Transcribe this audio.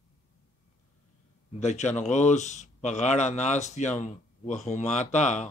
د چنغوز په غاړه ناست یم و هماتا.